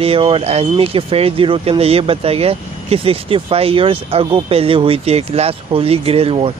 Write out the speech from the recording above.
और एनिमे के fate zero के अंदर ये बताया गया कि 65 इयर्स अगो पहले हुई थी एक लास्ट होली ग्रेल वॉर।